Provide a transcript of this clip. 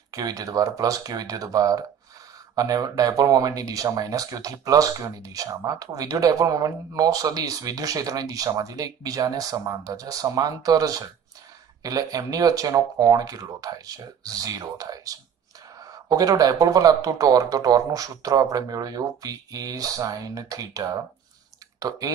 ક્યુ વિદ્યુત ભાર પ્લસ ક્યુ વિદ્યુત ભાર અને ડાયપોલ મોમેન્ટની દિશા માઇનસ ક્યુથી પ્લસ ક્યુની દિશામાં. તો વિદ્યુત ડાયપોલ મોમેન્ટનો સદિશ વિદ્યુત ક્ષેત્રની દિશામાં, એટલે એકબીજાને સમાંતર છે. સમાંતર છે એટલે એમની વચ્ચેનો કોણ કેટલો થાય છે? ઝીરો થાય છે. ઓકે, તો ડાયપોલ પર લાગતું ટોર્ક, તો ટોર્કનું સૂત્ર આપણે મેળવ્યું પીઈ સાઇન થીટા. તો એ